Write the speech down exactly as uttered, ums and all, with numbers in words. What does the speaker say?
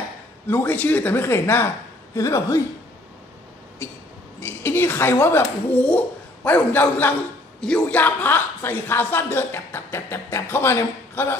รู้แค่ชื่อแต่ไม่เคยเห็นหน้า เห็นแล้วแบบเฮ้ย ไอ้ ไอ้นี่ใครวะแบบโอ้โห ไว้ผมยาวลังหิ้วยาพระใส่ขาสั้นเดินแตบแตบแตบแตบแตบเข้ามาเนี่ยเข้ามา